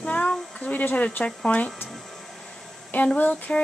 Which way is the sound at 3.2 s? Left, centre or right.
Left.